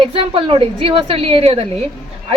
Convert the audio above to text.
Example ನೋಡಿ, G Hosalli ಏರಿಯಾದಲ್ಲಿ.